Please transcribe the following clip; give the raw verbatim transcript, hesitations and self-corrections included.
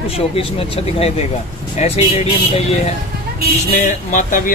Showpiece में अच्छा दिखाई देगा। ऐसे ही रेडियम का ये है, इसमें माता भी।